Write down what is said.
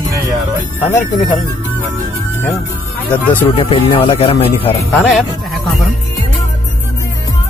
नहीं यार भाई। खाना क्यों नहीं खा रहा है ना? 10-10 रोटियां पेलने वाला कह रहा मैं नहीं खा रहा। खाना यार है कहाँ पर?